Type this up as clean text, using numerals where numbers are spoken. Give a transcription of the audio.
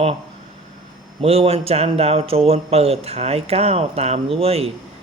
เมื่อวันจันทร์ดาวโจนส์เปิดท้าย 9 ตามด้วย